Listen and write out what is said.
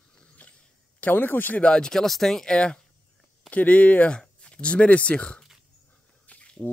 Que a única utilidade que elas têm é querer desmerecer.